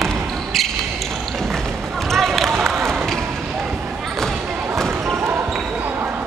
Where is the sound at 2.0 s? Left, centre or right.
Centre.